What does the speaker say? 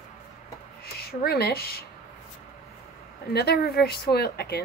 Shroomish, another reverse foil Ekans.